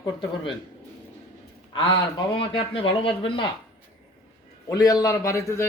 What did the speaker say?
করতে পারবেন। আর বাবা মাকে আপনি ভালোবাসবেন না? অলি আল্লাহর বাড়িতে যাই।